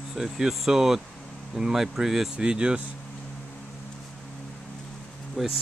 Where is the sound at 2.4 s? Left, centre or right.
Centre.